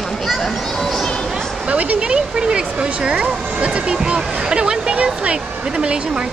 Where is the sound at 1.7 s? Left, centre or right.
Right.